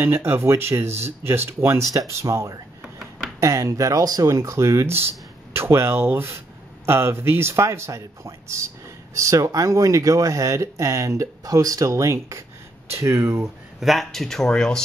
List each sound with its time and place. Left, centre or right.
0.0 s speech: right
2.8 s a sound: centre
3.3 s speech: right
13.7 s speech: centre